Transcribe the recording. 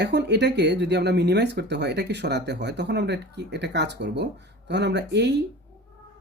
এখন এটাকে যদি আমরা মিনিমাইজ করতে হয়, এটাকে সরাতে হয়, তখন আমরা এটা কাজ করব। তখন আমরা এই